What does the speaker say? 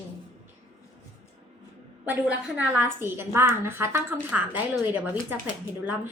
มาดูลัคนาราศีกันบ้างนะคะ ตั้งคำถามได้เลยเดี๋ยวบาร์บี้จะแขวน pendulum.